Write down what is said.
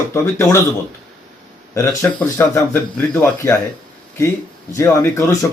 शकतो आम्ही तेवढंच बोलतो. रक्षक प्रतिष्ठानचं आमचं ब्रीद वाक्य आहे की जे आम्ही करू शकतो.